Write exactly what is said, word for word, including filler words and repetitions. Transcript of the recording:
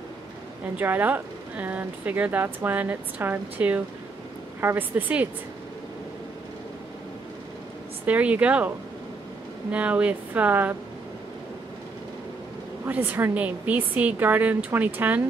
and dried up, and figured that's when it's time to harvest the seeds. So there you go. Now if, uh, what is her name? B C Garden twenty ten.